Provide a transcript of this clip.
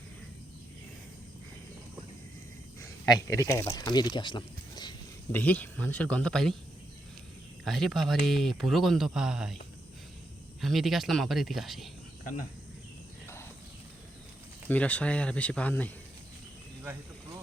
এই এদিকে আয় এবার, আমি এদিকে আসলাম, দেখি মানুষের গন্ধ পাইনি। আরে বাবা রে, পুরো গন্ধ পাই। আমি এদিকে আসলাম, আবার এদিকে আসি। মিরসরাই আর বেশি পাহাড় নাই।